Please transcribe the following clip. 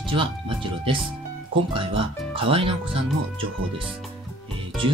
にちは、まちろです。今回は河合直子さんの情報です。